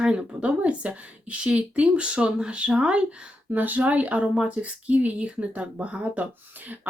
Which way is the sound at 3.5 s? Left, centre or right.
Right.